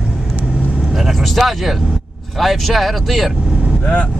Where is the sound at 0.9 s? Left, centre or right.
Centre.